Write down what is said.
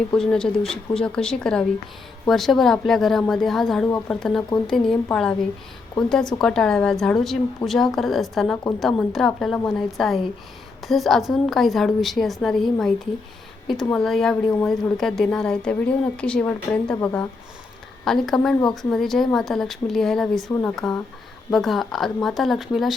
पूजनाच्या दिवशी पूजा कशी करावी, वर्षभर आपल्या घरामध्ये हा झाडू वापरताना कोणते नियम पाळावे, कोणत्या चुका टाळाव्या, झाडूची पूजा करत असताना कोणता मंत्र आपल्याला म्हणायचा आहे, तसेच अजून काही झाडूविषयी असणारी ही माहिती मी तुम्हाला या व्हिडिओमध्ये थोडक्यात देणार आहे. त्या व्हिडिओ नक्की शेवटपर्यंत बघा आणि कमेंट बॉक्समध्ये जय माता लक्ष्मी लिहायला विसरू नका. बघा, माता लक्ष्मीला.